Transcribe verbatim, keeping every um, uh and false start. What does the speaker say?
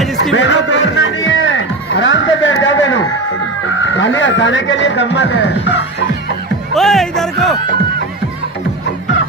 जिसकी बहनों दौड़ना नहीं है, आराम से बैठ जाओ बहनों, खाली हंसाने के लिए गम्मत है। ओए इधर को।